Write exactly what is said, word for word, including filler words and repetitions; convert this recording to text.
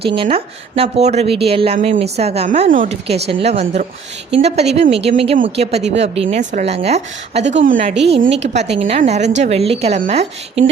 நான் போடுற வீடியோ எல்லாமே மிஸ் ஆகாமல் நோட்டிஃபிகேஷனில் வந்துடும். இந்த பதிவு மிக மிக முக்கிய பதிவு அப்படின்னே சொல்லலாங்க. அதுக்கு முன்னாடி இன்றைக்கி பார்த்தீங்கன்னா நிறைஞ்ச வெள்ளிக்கிழமை. இன்று.